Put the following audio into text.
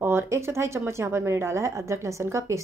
और 1/4 चम्मच यहाँ पर मैंने डाला है अदरक लहसुन का पेस्ट।